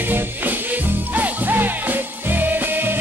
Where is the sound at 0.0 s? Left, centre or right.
Right.